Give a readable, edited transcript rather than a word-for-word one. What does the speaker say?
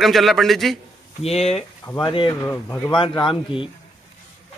चल रहा है पंडित जी? ये हमारे भगवान राम की।